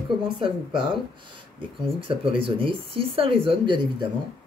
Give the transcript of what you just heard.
Comment ça vous parle et quand vous que ça peut résonner. Si ça résonne, bien évidemment.